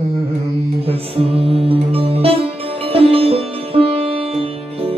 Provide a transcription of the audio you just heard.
بسوز.